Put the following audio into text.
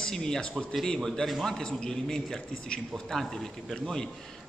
Ascolteremo e daremo anche suggerimenti artistici importanti, perché per noi